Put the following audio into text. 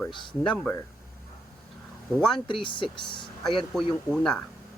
Number 136. Ayan po yung una.